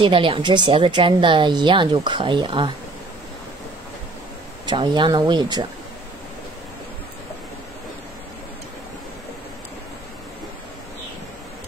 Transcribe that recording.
记得两只鞋子粘的一样就可以啊，找一样的位置。